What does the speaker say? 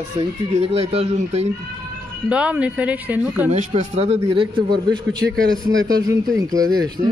Să intri direct la etajul întâi. Doamne ferește, nu că... Când mergi pe stradă direct, vorbești cu cei care sunt la etajul întâi în clădire, știi?